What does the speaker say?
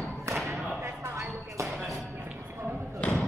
That's how I look at what.